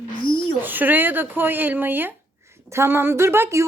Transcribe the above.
Yiyor. Şuraya da koy elmayı. Tamam dur bak.